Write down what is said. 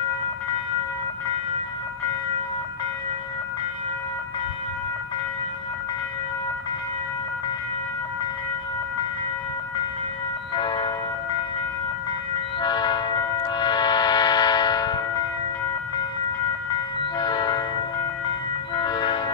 (no speech)